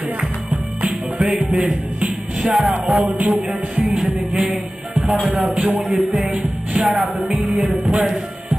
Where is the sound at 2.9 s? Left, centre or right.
Right.